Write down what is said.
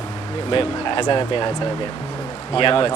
没有，还在那边，还在那边，一样位置。